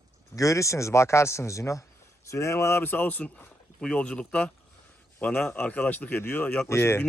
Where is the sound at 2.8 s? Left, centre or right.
Left.